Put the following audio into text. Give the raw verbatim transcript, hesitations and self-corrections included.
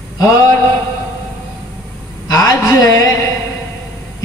और आज जो है।